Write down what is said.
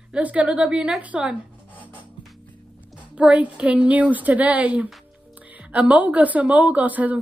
Let's get a W next time. Breaking news today. Amogus has